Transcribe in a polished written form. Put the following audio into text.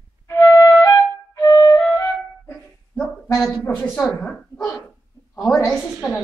No, para tu profesor, ¿ah? Ahora, ese es para